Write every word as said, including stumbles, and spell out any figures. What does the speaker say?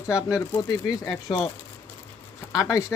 হচ্ছে আপনার প্রতি পিস একশো আঠাইশ।